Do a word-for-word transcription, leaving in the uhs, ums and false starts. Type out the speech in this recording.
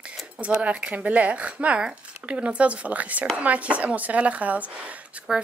Want we hadden eigenlijk geen beleg. Maar Ruben had wel toevallig gisteren tomaatjes en mozzarella gehaald. Dus ik heb er